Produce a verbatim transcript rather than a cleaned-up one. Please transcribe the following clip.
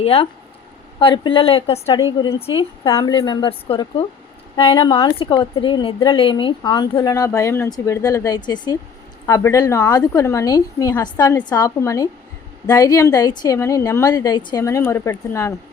అయ్యా, వారి పిల్లల యొక్క స్టడీ గురించి, ఫ్యామిలీ మెంబర్స్ కొరకు నాయన మానసిక ఒత్తిడి, నిద్రలేమి, ఆందోళన, భయం నుంచి విడుదల దయచేసి ఆ బిడ్డలను ఆదుకొనమని, మీ హస్తాన్ని చాపుమని, ధైర్యం దయచేయమని, నెమ్మది దయచేయమని మొరపెడుతున్నాను.